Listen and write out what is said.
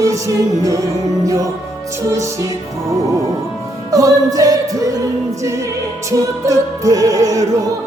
크신 능력 주시고 언제든지 주 뜻대로.